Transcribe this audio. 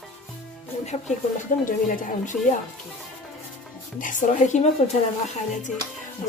ونحب كي نكون نخدم جميلة تعاون فيا، نحس روحي كيما كنت أنا مع خالاتي.